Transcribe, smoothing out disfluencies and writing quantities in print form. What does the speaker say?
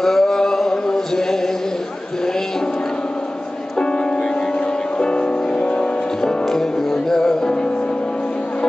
Als ik drink, drink ik door jou.